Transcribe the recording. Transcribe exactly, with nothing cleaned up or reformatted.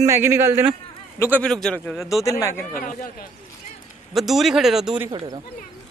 Maggi निकाल देना। रुको अभी, रुक जाओ रुक जाओ, दो तीन मैगी निकालो। बस दूर ही खड़े रहो, दूर ही खड़े रहो।